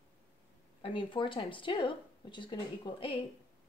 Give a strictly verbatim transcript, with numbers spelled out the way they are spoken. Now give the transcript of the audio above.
I mean four times two, which is gonna equal eight.